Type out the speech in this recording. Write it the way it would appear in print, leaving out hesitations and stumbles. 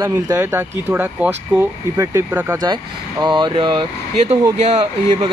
मिलता है ताकि थोड़ा कॉस्ट को इफेक्टिव रखा जाए। और ये तो हो गया ये।